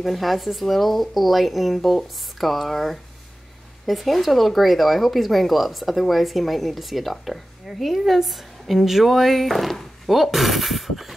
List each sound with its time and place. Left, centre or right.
0.0 s speech: centre